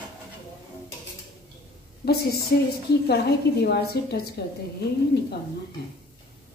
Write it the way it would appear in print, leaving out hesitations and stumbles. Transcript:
बस इससे इसकी कढ़ाई की दीवार से टच करते हुए ही निकालना है।